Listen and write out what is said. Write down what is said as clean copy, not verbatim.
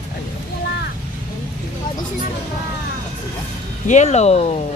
Oh, this is Yellow.